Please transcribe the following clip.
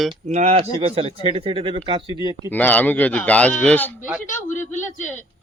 না, শিকড় ছেলে ছেটে ছেটে দেবে কাঁচি দিয়ে কি। না, আমি কি বলছি, গাছ বেশ বেশিটা ঘুরে ফেলেছে।